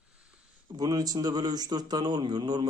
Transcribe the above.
Bunun içinde böyle 3-4 tane olmuyor. Normal.